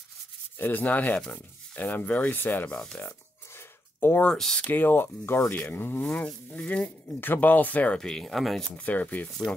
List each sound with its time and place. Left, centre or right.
0.6 s speech: left
3.0 s a sound: left
4.3 s speech: centre
4.6 s speech: left
5.5 s speech: left
6.1 s speech: left
7.2 s speech: left
7.9 s speech: centre
8.7 s speech: left